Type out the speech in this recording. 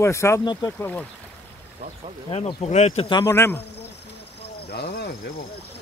Ovo je sad natekla voda. Eno, pogledajte, tamo nema. Da, evo.